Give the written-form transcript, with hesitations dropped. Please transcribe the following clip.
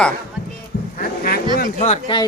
ผัดผักรวมทอดไก่